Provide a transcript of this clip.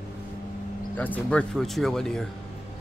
That's the breadfruit tree over there.